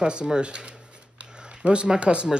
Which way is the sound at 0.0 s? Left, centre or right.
Right.